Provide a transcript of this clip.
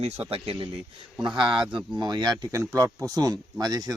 मी स्वतः केलेली. म्हणून हा आज या ठिकाणी प्लॉटपासून माझ्या.